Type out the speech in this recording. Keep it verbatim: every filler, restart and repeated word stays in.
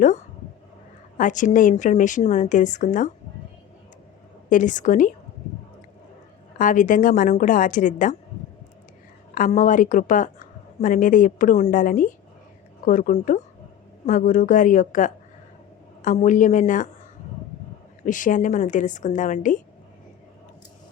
ఆ చిన్న ఇన్ఫర్మేషన్ మనం తెలుసుకుందాం. తెలుసుకొని ఆ విధంగా మనం కూడా ఆచరిద్దాం. అమ్మవారి కృప మన మీద ఎప్పుడూ ఉండాలని కోరుకుంటూ మా గురువుగారి యొక్క అమూల్యమైన విషయాన్ని మనం తెలుసుకుందామండి.